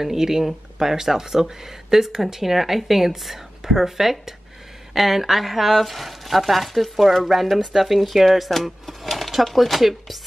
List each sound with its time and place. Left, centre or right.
0.0 s speech: centre